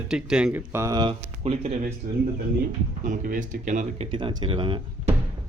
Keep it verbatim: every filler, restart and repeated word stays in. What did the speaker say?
Septic tank பா குளிக்கிற waste ரெண்டு தண்ணியும் நமக்கு வேஸ்ட்டு கிணறு கட்டி தான் வச்சுருக்காங்க.